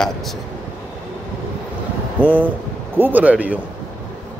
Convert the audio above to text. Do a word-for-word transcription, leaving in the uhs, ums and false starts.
યાદ છે, હું ખૂબ રડ્યો.